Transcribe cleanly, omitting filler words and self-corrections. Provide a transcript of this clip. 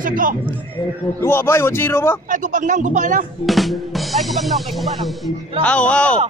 Dua ba? 1-0 ba? Ay, gubang nang, guba na. Ay, gubang nang, kay guba na. Aw, aw.